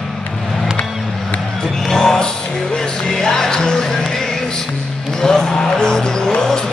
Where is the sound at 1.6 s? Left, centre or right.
Centre.